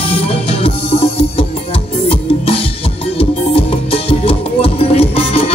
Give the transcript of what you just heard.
(no speech)